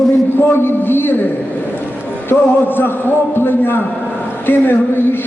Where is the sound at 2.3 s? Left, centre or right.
Left.